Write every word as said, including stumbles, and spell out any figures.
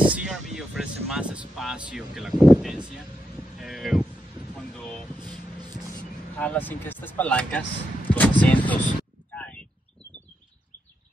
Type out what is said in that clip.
C R V ofrece más espacio que la competencia. Eh, cuando jalas sin que estas palancas, los asientos caen.